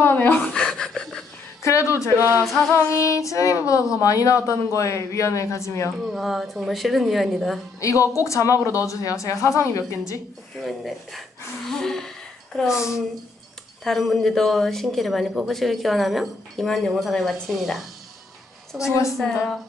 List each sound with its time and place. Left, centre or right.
0.0 s a sound: left
0.5 s a sound: centre
1.6 s a woman's voice: left
2.1 s a capella: right
2.9 s a woman's voice: left
6.0 s speech: centre
7.8 s a woman's voice: left
10.6 s speech: centre
13.8 s speech: centre